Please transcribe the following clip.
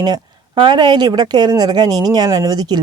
ആരായാലും ഇവിടെ കയറി നിറങ്ങാൻ ഇനി ഞാൻ അനുവദിക്കില്ല.